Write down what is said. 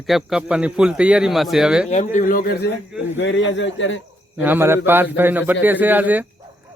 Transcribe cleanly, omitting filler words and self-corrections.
Cake કાપવાની ફૂલ તૈયારીમાં છે હવે. એમટી વ્લોગર છે, તમે જોઈ રહ્યા છો અત્યારે. ને અમારા પાર્થભાઈ નો બર્થડે છે આજે.